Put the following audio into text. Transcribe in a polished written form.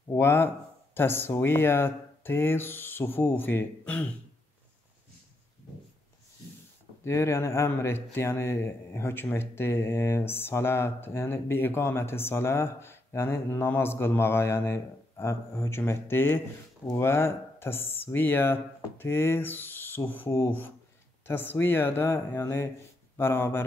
Və təsviyyəti sufufi. Deyir, yəni əmr etdi, yəni hökm etdi, salat, yəni bi iqaməti salah, yəni namaz qılmağa, yəni hökm etdi və təsviyyəti sufuf. Təsviyyə də yəni bərabər.